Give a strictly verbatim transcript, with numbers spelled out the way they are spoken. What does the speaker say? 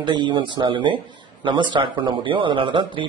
ஈவெண்ட்ஸ்னாலுமே நம்ம ஸ்டார்ட் பண்ண முடியும். அதனால தான் த்ரீ.